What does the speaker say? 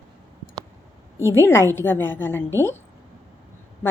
ఇవి లైట్గా వేగాలండి.